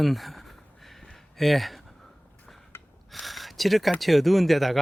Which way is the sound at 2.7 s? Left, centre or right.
Left.